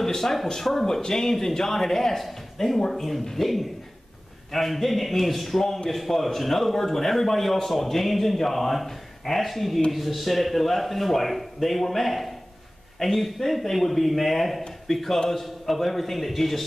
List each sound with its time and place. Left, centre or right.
0.0 s a man's voice: centre